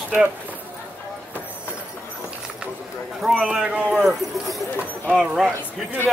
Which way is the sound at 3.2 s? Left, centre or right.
Centre.